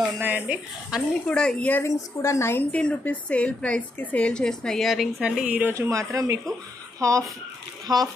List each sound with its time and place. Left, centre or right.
0.5 s a woman's voice: centre
1.2 s a woman's voice: centre
1.7 s speech: left
2.7 s a woman's voice: centre
5.2 s a woman's voice: centre
5.8 s speech: right
7.8 s speech: right